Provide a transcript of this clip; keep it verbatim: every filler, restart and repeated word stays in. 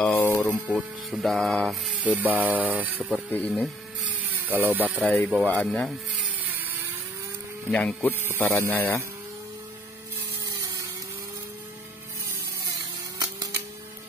Kalau rumput sudah tebal seperti ini, kalau baterai bawaannya nyangkut putarannya ya.